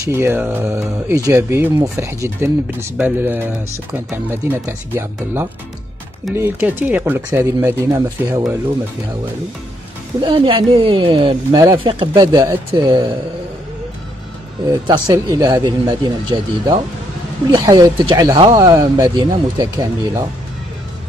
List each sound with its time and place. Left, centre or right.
0.0 s speech: centre
10.2 s speech: right
14.7 s speech: centre